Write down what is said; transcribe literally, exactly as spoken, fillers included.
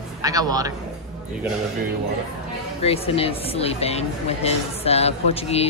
I got water. You're gonna review your water. Grayson is sleeping with his uh, Portuguese.